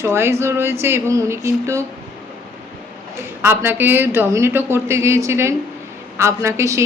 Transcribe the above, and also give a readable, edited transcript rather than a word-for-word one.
চয়েসও রয়েছে এবং উনি কিন্তু আপনাকে ডমিনেটও করতে গিয়েছিলেন, আপনাকে সেই।